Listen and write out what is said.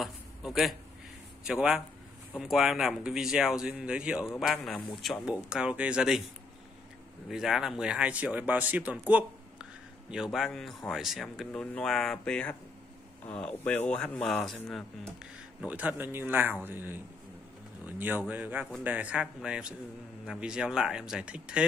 Ok, chào các bác. Hôm qua em làm một cái video giới thiệu các bác là một trọn bộ karaoke gia đình với giá là 12 triệu, em bao ship toàn quốc. Nhiều bác hỏi xem cái nôi loa POHM xem là nội thất nó như nào thì nhiều cái các vấn đề khác, hôm nay em sẽ làm video lại em giải thích thêm.